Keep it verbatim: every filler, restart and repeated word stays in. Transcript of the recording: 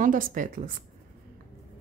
Das pétalas.